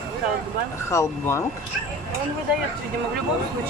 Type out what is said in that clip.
Халкбанк. Он выдает, видимо, в любом случае.